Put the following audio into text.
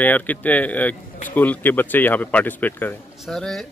और कितने स्कूल के बच्चे यहाँ पे पार्टिसिपेट कर रहे हैं? सर,